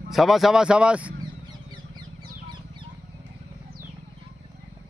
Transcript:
Sabas, sabas, sabas.